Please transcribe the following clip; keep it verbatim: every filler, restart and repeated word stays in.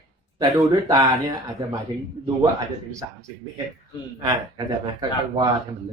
แต่ดูด้วยตาเนี่ยอาจจะหมายถึงดูว่าอาจจะถึง สามสิบ เมตร อืม อ่าเข้าใจไหมค่อยๆวาดให้มัน